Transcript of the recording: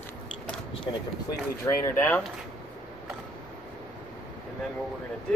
Just going to completely drain her down. And then what we're going to